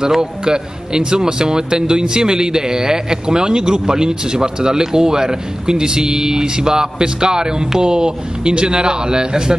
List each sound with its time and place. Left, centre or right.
0.1 s speech: right